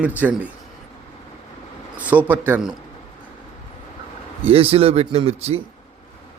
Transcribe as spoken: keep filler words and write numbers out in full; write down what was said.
మిర్చి అండి, super ten, ఏసీలో పెట్టిన మిర్చి.